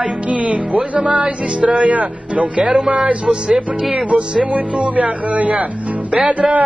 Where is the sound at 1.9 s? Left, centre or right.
Right.